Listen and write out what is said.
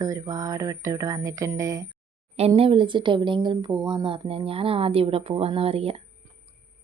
ഒരുപാട് വട്ടം ഇവിടെ വന്നിട്ടുണ്ട്. എന്നെ വിളിച്ചിട്ട് എവിടെയെങ്കിലും പോവാന്ന് പറഞ്ഞാൽ ഞാൻ ആദ്യം ഇവിടെ പോവാമെന്നാണ് പറയുക.